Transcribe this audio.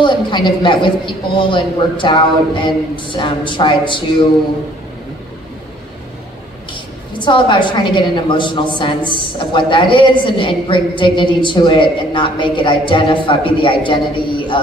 And kind of met with people and worked out and tried to, it's all about trying to get an emotional sense of what that is and bring dignity to it and not make it be the identity.